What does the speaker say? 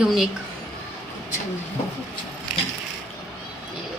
घेऊन एक खूप छान झालं, खूप छान.